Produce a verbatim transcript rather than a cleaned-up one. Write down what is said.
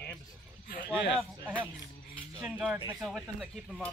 Yeah, well, I have, I have shin guards that go with them that keep them up.